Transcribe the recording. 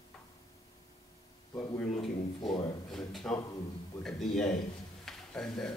But we're looking for an accountant with a BA. And